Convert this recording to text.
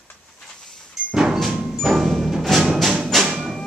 (no speech)